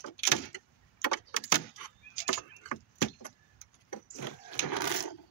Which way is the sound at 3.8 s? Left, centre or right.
Left.